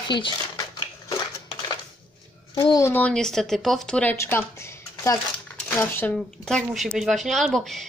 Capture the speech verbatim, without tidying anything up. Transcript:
Trafić. Uuu, no niestety powtóreczka. Tak, zawsze tak musi być właśnie. Albo